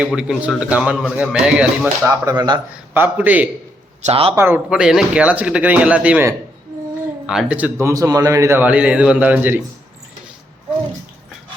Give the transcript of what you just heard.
பிடிக்கும்னு சொல்லிட்டு கமெண்ட் பண்ணுங்கள். மேகி அதிகமாக சாப்பிட வேண்டாம். பாப்புக்குட்டி சாப்பாடு உட்பட என்ன கிளச்சிக்கிட்டு இருக்கிறீங்க எல்லாத்தையுமே? அடித்து தும்சம் பண்ண வேண்டியதாக வழியில் எது வந்தாலும் சரி.